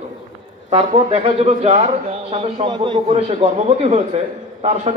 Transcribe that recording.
তারপর দেখা যেত যার সাথে সম্পর্ক করে সে গর্ভবতী হয়েছে তার সাথে।